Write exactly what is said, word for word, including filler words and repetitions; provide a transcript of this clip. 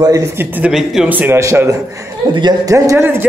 Elif gitti de bekliyorum seni aşağıda. Hadi gel gel gel hadi gel.